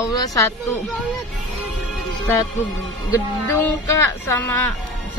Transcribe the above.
Allah, satu gedung Kak sama.